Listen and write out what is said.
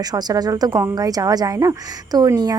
সচরাচর তো গঙ্গায় যাওয়া যায় না, তো নিয়ে।